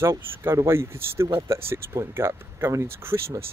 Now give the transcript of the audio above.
Results go the way, you could still have that 6-point gap going into Christmas.